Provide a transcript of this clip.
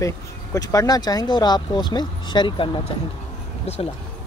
पे कुछ पढ़ना चाहेंगे और आपको उसमें शरीक करना चाहेंगे। बिस्मिल्लाह।